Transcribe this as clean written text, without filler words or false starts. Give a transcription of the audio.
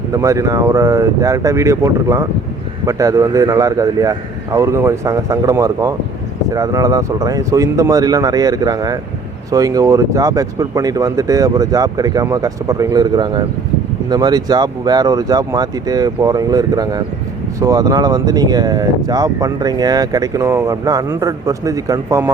இந்த மாதிரி நான் ஒரு டேரெக்டாக வீடியோ போட்டிருக்கலாம், பட் அது வந்து நல்லா இருக்காது இல்லையா, அவருக்கும் கொஞ்சம் சங்கடமாக இருக்கும். சரி, அதனால தான் சொல்கிறேன். ஸோ இந்த மாதிரிலாம் நிறைய இருக்கிறாங்க. ஸோ இங்கே ஒரு ஜாப் எக்ஸ்பெக்ட் பண்ணிட்டு வந்துட்டு அப்புறம் ஜாப் கிடைக்காம கஷ்டப்படுறவங்களும் இருக்கிறாங்க. இந்த மாதிரி ஜாப் வேறு ஒரு ஜாப் மாற்றிட்டு போகிறவங்களும் இருக்கிறாங்க. ஸோ அதனால் வந்து நீங்கள் ஜாப் பண்ணுறீங்க கிடைக்கணும் அப்படின்னா 100% கன்ஃபார்மாக.